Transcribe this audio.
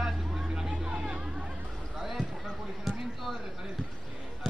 Posicionamiento. Otra vez, coger posicionamiento de referencia.